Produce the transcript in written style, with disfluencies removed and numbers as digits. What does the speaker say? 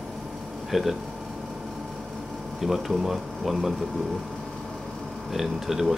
Had a hematoma 1 month ago, and there was